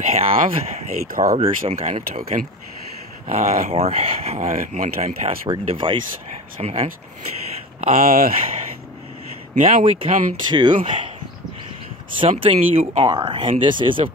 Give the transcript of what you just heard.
Have a card or some kind of token, or one-time password device sometimes. Now we come to something you are, and this is, of